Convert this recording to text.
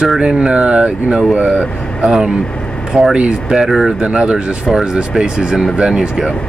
Certain, parties better than others as far as the spaces and the venues go?